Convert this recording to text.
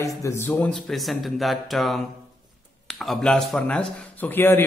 The zones present in that blast furnace. So here